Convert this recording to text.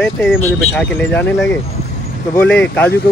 थे, ये मुझे बिठा के ले जाने लगे, तो बोले काजू के।